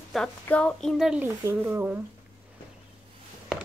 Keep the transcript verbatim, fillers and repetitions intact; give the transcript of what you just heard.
That go in the living room.